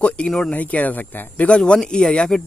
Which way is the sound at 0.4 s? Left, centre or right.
Left.